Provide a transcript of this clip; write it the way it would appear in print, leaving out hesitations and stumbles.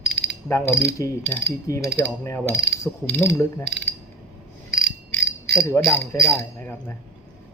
ดังกว่า BG อีกนะ BG มันจะออกแนวแบบสุขุมนุ่มลึกนะ ก็ถือว่าดังใช้ได้นะครับนะ